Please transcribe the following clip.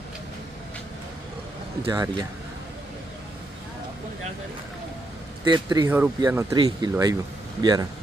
જારિયા 3300 રૂપિયાનો 30 કિલો આવ્યું બિયારણ.